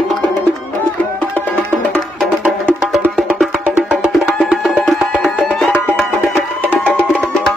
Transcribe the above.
(no speech)